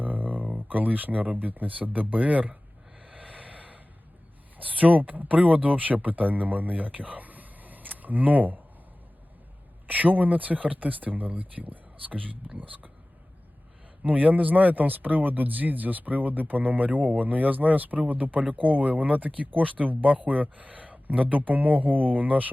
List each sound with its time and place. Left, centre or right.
0.0 s a sound: right
1.4 s speech: right
3.0 s a sound: right
3.3 s snort: right
4.5 s speech: right
9.8 s speech: right
14.0 s speech: right